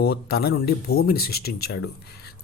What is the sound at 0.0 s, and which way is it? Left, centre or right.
Speech, left.